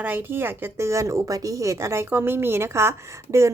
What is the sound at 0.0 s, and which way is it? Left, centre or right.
A woman's voice, right.